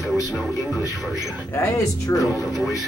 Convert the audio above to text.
There was no English version. That is true. All the voice